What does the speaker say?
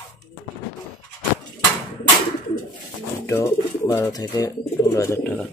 এটাও 12 থেকে 15,000 টাকা।